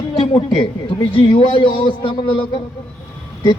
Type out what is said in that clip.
ती मोठी आहे. तुम्ही जी युवा युवा अवस्था म्हणाला का ते.